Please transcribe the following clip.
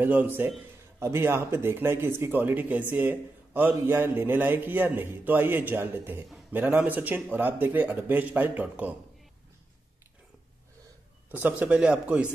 Amazon से। अभी यहाँ पे देखना है कि इसकी क्वालिटी कैसी है और यह लेने लायक है या नहीं, तो आइए जान लेते हैं। मेरा नाम है सचिन और आप देख रहे हैं bestprice.com। तो सबसे पहले आपको इसे